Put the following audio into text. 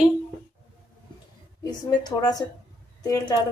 इसमें थोड़ा सा तेल डालूंगी।